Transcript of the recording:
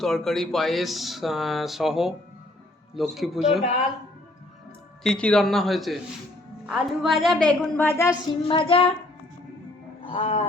তরকারি, পায়েস সহ লক্ষ্মী পুজো। ডাল। কি কি রান্না হয়েছে? আলু ভাজা, বেগুন ভাজা, শিম ভাজা। আর।